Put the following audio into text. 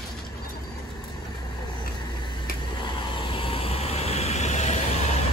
(no speech)